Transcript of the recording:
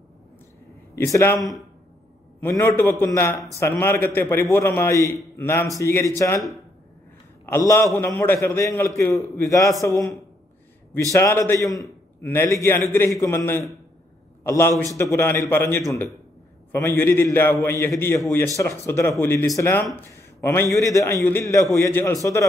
ഇസ്ലാം മുന്നോട്ട് വെക്കുന്ന സന്മാർഗത്തെ പരിപൂർണമായി നാം സ്വീകരിച്ചാൽ അള്ളാഹു നമ്മുടെ ഹൃദയങ്ങൾക്ക് വികാസവും വിശാലതയും നൽകി അനുഗ്രഹിക്കുമെന്ന് അള്ളാഹു വിശുദ്ധ ഖുർആനിൽ പറഞ്ഞിട്ടുണ്ട്. ഫമൻ യുരിദില്ലാഹു അൻ യഹ്ദിയഹു യശ്റഹ് സുദ്റഹു ലിൽ ഇസ്ലാം വമൻ യുരിദ് അൻ യുദില്ലഹു യജ്അൽ സുദ്റഹു.